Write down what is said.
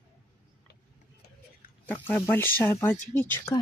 Такая большая бадьичка.